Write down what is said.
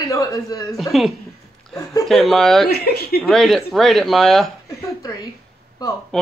I know what this is. Okay, Maya, rate it, Maya. 3. Well,